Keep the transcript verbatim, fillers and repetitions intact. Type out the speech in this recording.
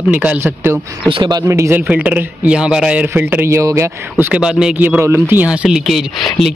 निकाल सकते हो। उसके बाद में डीजल फिल्टर, यहाँ हमारा एयर फिल्टर ये हो गया। उसके बाद में एक ये प्रॉब्लम थी यहाँ से लीकेज।